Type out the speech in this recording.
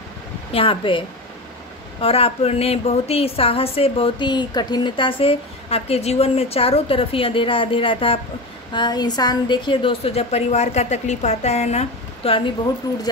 यहाँ पे। और आपने बहुत ही साहस से, बहुत ही कठिनता से, आपके जीवन में चारों तरफ ही अंधेरा अंधेरा था। इंसान देखिए दोस्तों, जब परिवार का तकलीफ आता है ना तो आदमी बहुत टूट।